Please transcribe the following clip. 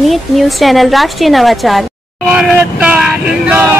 News channel राष्ट्रीय नवाचार।